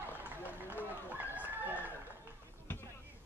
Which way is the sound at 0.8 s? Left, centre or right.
Right.